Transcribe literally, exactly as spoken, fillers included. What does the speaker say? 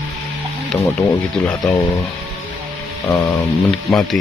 Tengok-tengok gitulah atau uh, menikmati.